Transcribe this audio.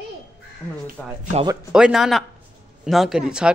अमरूद आ बाबर, ओए ना ना ना करी।